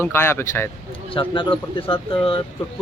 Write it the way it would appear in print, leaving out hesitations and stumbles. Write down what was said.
काय अपेक्षा आहेत? शासनाकडे प्रतिसाद.